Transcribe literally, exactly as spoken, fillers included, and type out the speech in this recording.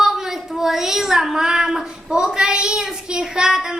Творила мама, по українських хатам.